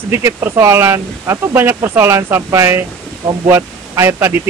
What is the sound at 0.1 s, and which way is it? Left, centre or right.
Speech, right.